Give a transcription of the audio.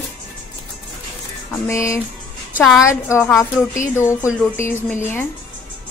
हमें 4 हाफ रोटी, 2 फुल रोटीज मिली हैं।